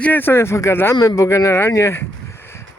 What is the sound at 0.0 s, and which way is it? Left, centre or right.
Speech, left.